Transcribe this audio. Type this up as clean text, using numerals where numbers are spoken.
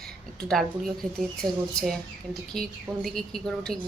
একটু ডালপুরিও খেতে ইচ্ছে করছে, কিন্তু কি কোন দিকে কী করবো ঠিক।